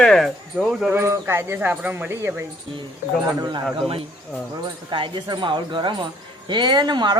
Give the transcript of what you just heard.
જોવું છે ભાઈ. તો કાયદેસર આપણે મળી ગયા ભાઈ. ગમન, હા, ગમન. ગમન. બરોબર, તો કાયદેસર માહોલ ગરમ હે. ને મારો.